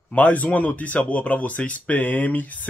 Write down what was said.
Mais uma notícia boa para vocês, PM.